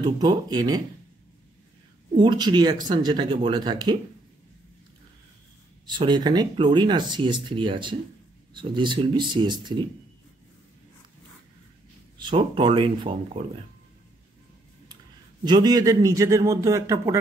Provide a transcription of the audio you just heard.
দুটো এনে উর্চ রিয়াকশন যেটাকে বলে থাকি, সরি, এখানে ক্লোরিন আর CS3 আছে, so this will be CS3, so toluene form করবে। যদি এদের নিজেদের মধ্যেও একটা প্রোডাক্ট।